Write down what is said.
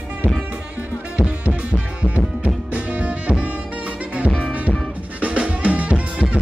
(no speech)